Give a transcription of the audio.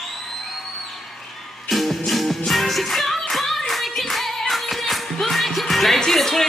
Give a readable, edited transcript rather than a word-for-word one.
JT, the